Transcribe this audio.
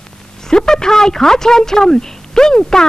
ซุปเปอร์ทอยขอเชิญชม กิ้งก่า